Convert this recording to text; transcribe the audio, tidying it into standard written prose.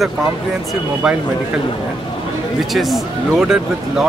A comprehensive mobile medical unit which is loaded with lot.